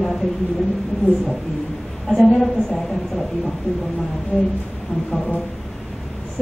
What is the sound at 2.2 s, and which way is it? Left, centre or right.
A woman's voice, centre.